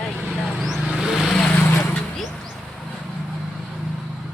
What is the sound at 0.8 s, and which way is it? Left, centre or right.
Vehicle, centre.